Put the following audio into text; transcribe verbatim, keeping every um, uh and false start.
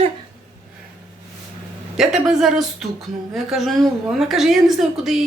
Я тебе зараз стукну. Я кажу, ну, вона каже, я не знаю, куди її.